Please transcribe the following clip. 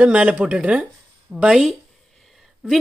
மேலே போட்டுடுறேன். பை.